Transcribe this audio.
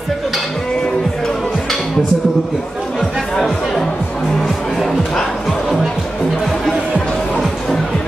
Десето дупке.